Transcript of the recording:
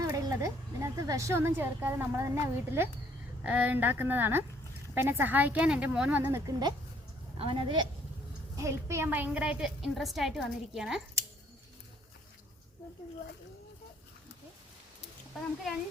ഇവിടെ ഉള്ളത്. ഇതിനകത്ത് വിഷമൊന്നും ചേർക്കാതെ നമ്മൾ തന്നെ വീട്ടിൽ ഉണ്ടാക്കുന്നതാണ്. അപ്പം എന്നെ സഹായിക്കാൻ എന്റെ മോൻ വന്ന് നിൽക്കുന്നുണ്ട്. അവനതിൽ ഹെൽപ്പ് ചെയ്യാൻ ഭയങ്കരമായിട്ട് ഇൻട്രസ്റ്റ് ആയിട്ട് വന്നിരിക്കുകയാണ്. അപ്പം നമുക്ക് രണ്ട്